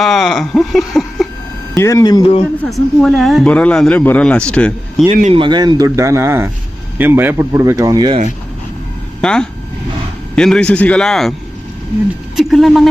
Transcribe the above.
ಏನ್ ನಿಮ್ದು? ಬರಲ್ಲ ಅಂದ್ರೆ ಬರಲ್ಲ ಅಷ್ಟೇ. ಏನ್ ನಿನ್ ಮಗ ಏನ್ ದೊಡ್ಡನಾ? ಏನ್ ಭಯ ಪಟ್ಬಿಡ್ಬೇಕಾ ಅವನಿಗೆ? ಹಾ, ಏನ್ ರೀಸೆ ಸಿಗಲ್ಲ? ಚಿಕ್ಕ ಮಗನೇ.